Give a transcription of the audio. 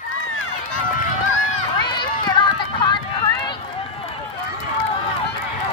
Please get on the concrete.